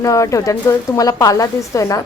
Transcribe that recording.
ठेवते. आणि जो तुम्हाला पाला दिसतोय ना.